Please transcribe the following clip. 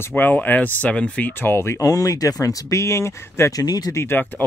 As well as 7 feet tall. The only difference being that you need to deduct a